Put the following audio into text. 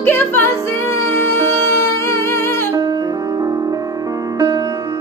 Que fazer?